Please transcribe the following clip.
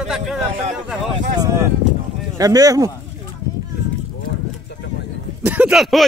É mesmo? Tá.